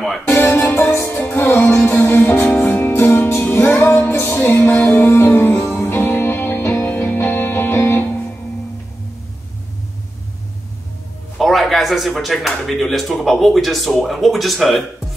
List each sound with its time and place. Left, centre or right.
0.3 s music: left
3.7 s music: left
11.3 s music: centre
12.2 s speech: centre